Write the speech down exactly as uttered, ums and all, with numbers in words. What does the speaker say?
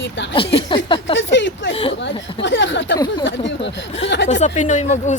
Kasi, kasi yung kwentuhan, wala katapusan, di ba? Basta Pinoy mag-usap.